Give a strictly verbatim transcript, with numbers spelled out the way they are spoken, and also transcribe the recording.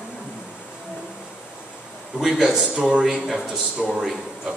We've got story after story of